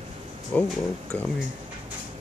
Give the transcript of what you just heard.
Whoa, whoa, come here.